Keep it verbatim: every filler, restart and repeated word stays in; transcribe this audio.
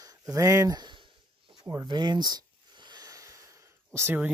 The vein, four veins. We'll see what we can.